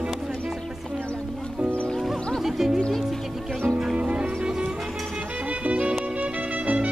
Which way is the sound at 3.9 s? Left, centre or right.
Right.